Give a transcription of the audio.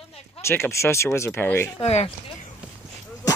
Jacob, show us your wizard power. Okay.